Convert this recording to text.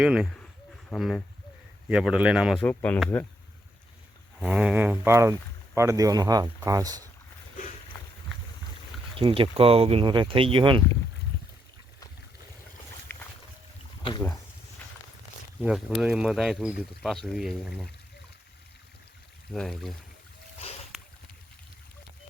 ને અમે એ આપણે લઈને આમાં સોંપવાનું છે. હા, પાડી દેવાનું. હા, ઘાસ કેમ કે ક વગરનું રે થઈ ગયું છે ને, એટલે એક એમાં ત્યાં ઉડ્યું તો પાછું વી આમાં જાય.